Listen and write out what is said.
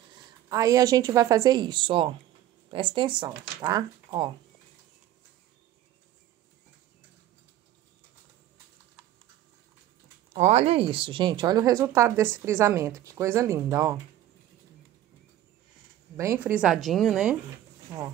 Aí, a gente vai fazer isso, ó. Presta atenção, tá? Ó. Olha isso, gente. Olha o resultado desse frisamento. Que coisa linda, ó. Bem frisadinho, né? Ó.